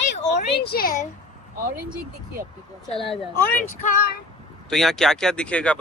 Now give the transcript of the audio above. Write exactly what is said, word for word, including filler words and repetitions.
Orange है, orange एक दिखी आपको, चला जाए ऑरेंज कार। तो यहाँ क्या क्या दिखेगा?